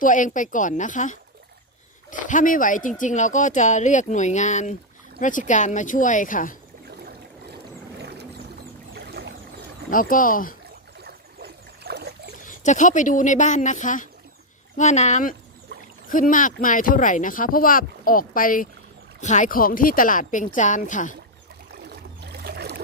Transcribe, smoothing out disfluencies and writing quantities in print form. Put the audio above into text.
ตัวเองไปก่อนนะคะ ถ้าไม่ไหวจริงๆเราก็จะเรียกหน่วยงานราชการมาช่วยค่ะ แล้วก็ จะเข้าไปดูในบ้านนะคะ ว่าน้ำ ขึ้นมากมายเท่าไหร่นะคะเพราะว่าออกไป ขายของที่ตลาดเปงจานค่ะ